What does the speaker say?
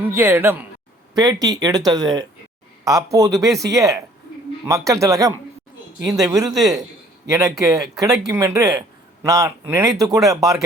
எம்ஜிஆரிடம் பேட்டி எடுத்தது. அப்போது பேசிய மக்கள் திலகம், இந்த விருது எனக்கு கிடைக்கும் என்று நான் நினைத்து கூட பார்க்க.